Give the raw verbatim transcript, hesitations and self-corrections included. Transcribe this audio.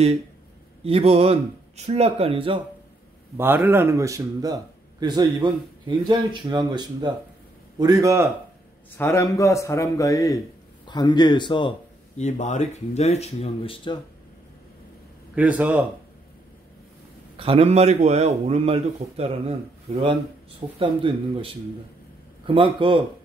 입은 출락관이죠. 말을 하는 것입니다. 그래서 입은 굉장히 중요한 것입니다. 우리가 사람과 사람과의 관계에서 이 말이 굉장히 중요한 것이죠. 그래서 가는 말이 고와야 오는 말도 곱다라는 그러한 속담도 있는 것입니다. 그만큼.